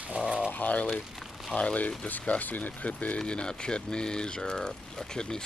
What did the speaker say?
Highly, highly disgusting. It could be, you know, kidneys or a kidney.